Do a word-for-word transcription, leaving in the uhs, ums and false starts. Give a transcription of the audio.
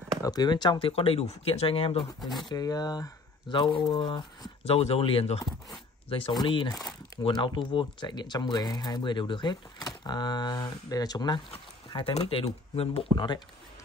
Ở phía bên trong thì có đầy đủ phụ kiện cho anh em rồi, thì những cái uh, dâu dâu dâu liền rồi, dây sáu ly này, nguồn auto volt chạy điện một trăm mười hay hai mươi đều được hết. À, đây là chống lăn, hai tay mic đầy đủ, nguyên bộ của nó đấy.